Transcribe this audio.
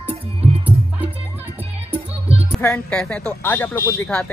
Friend कैसे हैं? तो आज आप लोग को दिखाते